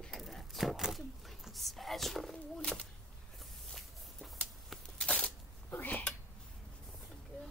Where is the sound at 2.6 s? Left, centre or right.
Centre.